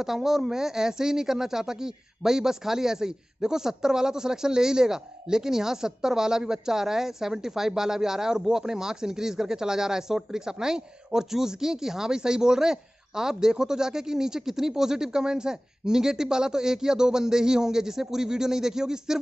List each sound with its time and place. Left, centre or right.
0.0 s speech: centre